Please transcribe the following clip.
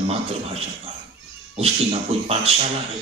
मातृभाषा का, उसकी ना कोई पाठशाला है।